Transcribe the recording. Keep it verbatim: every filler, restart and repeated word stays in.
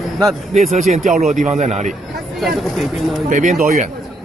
那列车线掉落的地方在哪里？在这个北边呢。北边多远？